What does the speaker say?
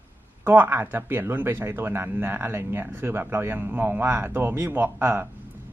ก็อาจจะเปลี่ยนรุ่นไปใช้ตัวนั้นนะอะไรเงี้ย คือแบบเรายังมองว่าตัว Mi Watch